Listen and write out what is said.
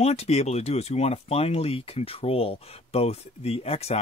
Want to be able to do is we want to finely control both the x-axis.